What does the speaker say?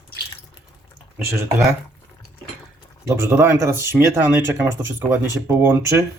Myślę, że tyle. Dobrze, dodałem teraz śmietany, czekam, aż to wszystko ładnie się połączy.